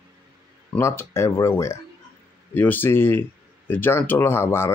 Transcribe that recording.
Not everywhere. You see, the gentle have